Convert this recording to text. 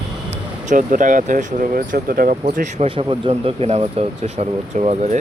14 টাকা থেকে শুরু করে 14 টাকা 25 পয়সা পর্যন্ত কেনা বেচা হচ্ছে সর্বোচ্চ বাজারে।